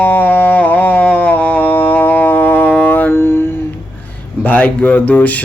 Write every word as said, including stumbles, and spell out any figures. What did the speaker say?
ভাগ্য দোষ।